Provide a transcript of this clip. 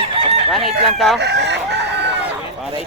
1.8 lang to. 1.8.